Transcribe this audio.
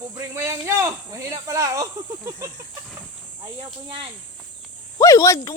Pobreng mayang nyo. Mahina pala, oh. Ayaw ko niyan. Hoy, wag.